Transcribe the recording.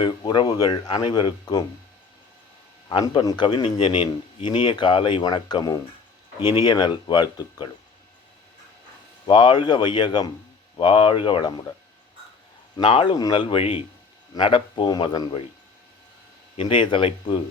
உறவுகள் அனைவருக்கும் அன்பன் கவிநெஞ்சனின் இனிய காலை வணக்கமும் இனிய நல் வாழ்த்துக்களும். வாழ்க வையகம், வாழ்க வளமுடன். நாளும் நல்வழி, நடப்போம் அதன் வழி. இன்றைய தலைப்பு.